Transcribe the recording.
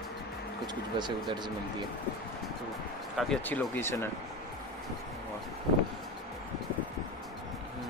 कुछ कुछ बसें उधर से मिलती है। तो काफ़ी अच्छी लोकेशन है। और।